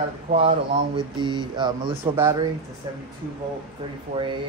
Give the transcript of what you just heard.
Out of the quad along with the Melisso battery. It's a 72 volt 34 AH.